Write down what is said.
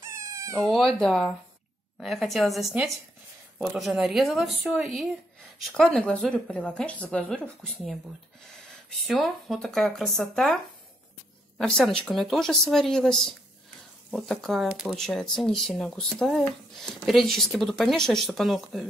Ой, да. Я хотела заснять. Вот уже нарезала все и шоколадной глазурью полила. Конечно, с глазурью вкуснее будет. Все, вот такая красота. Овсяночка у меня тоже сварилась. Вот такая получается, не сильно густая. Периодически буду помешивать, чтобы оно